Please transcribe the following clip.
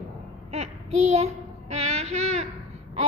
អគារអាហារ។